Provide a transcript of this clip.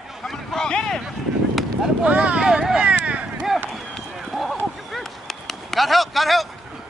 Coming across. Get him. Here. Got help, got help.